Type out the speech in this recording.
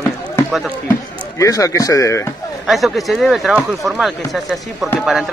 Cuatro pibes. ¿Y eso a qué se debe? A eso que se debe el trabajo informal que se hace así, porque para entrar